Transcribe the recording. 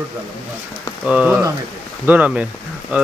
दोन आंबे.